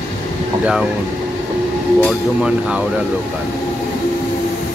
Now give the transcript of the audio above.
Down Bardhaman Howrah local.